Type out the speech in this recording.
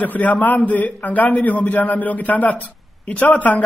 Kuriha amande angana n'160,000. Icabatanga.